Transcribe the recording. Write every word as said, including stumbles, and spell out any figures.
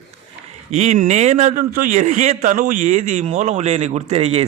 ఈ నేననుచు ఎరిగే తనువు ఏది? మూలము లేని గుర్తెరిగే.